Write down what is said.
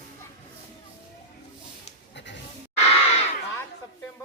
5 September.